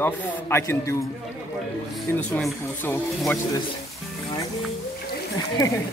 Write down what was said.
I can do in the swimming pool. So watch this. All right.